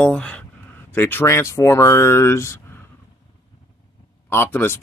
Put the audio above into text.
It's a Transformers Optimus.